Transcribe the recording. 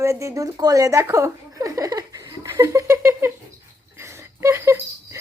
দিদুন কোলে দেখো।